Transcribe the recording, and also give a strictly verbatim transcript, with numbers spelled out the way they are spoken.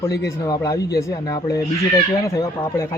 પડી ગઈ છે ને હવે આપણે આવી ગયા છે અને આપણે બીજું કંઈ કહેવા નથી આવ્યા, પણ આપણે.